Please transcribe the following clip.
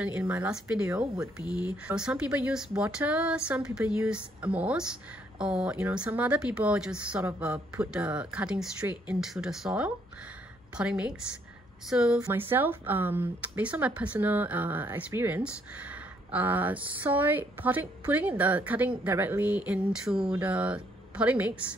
In my last video would be, some people use water, some people use moss, or some other people just sort of put the cutting straight into the soil, potting mix. So myself, based on my personal experience, putting the cutting directly into the potting mix.